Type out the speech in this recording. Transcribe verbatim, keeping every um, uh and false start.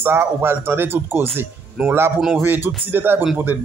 Sa ou pral tande tout koze. Nou la pou nou veye tout ti detay pou nou pote.